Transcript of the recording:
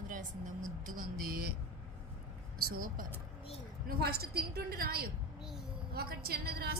రాసిందో ముద్దుగా ఉంది, సూపర్. నువ్వు ఫస్ట్ తింటుండి రాయు, ఒకటి చిన్నది.